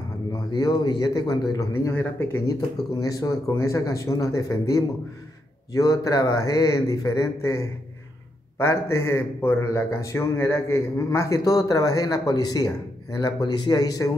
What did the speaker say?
Nos dio billete cuando los niños eran pequeñitos, pues con esa canción nos defendimos. Yo trabajé en diferentes partes por la canción, era que más que todo trabajé en la policía. En la policía hice un